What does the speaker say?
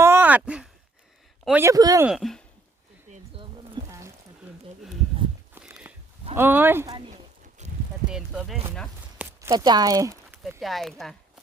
ด โอ้ยอย่าพึ่ง สเตนเซิร์ฟก็มันทานสเตนเซิร์ฟอีหลีค่ะ โอ้ย สเตนเซิร์ฟได้นี่เนาะ กระจาย กระจายค่ะ